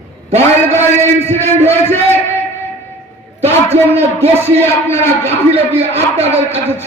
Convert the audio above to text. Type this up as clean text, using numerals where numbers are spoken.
পহেলগাঁয়ে incident হয়েছে, তার জন্য দোষী আপনারা, গাফিলতি আপনাদের কাছে।